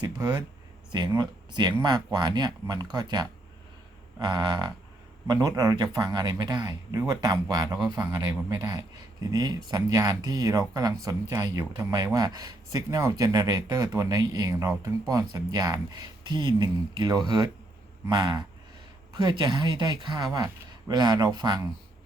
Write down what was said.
10 เฮิรตซ์เสียงมากกว่าเนี่ยมันก็จะ มนุษย์เราจะฟังอะไรไม่ได้ หรือว่าต่ำกว่าเราก็ฟังอะไรมันไม่ได้ ทีนี้สัญญาณที่เรากำลังสนใจอยู่ทำไมว่า Signal Generator ตัวนี้เองเราถึงป้อนสัญญาณที่ 1 กิโลเฮิรตซ์มา เพื่อจะให้ได้ค่าว่าเวลาเราฟัง